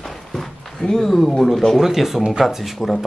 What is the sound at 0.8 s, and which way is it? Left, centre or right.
Speech, centre.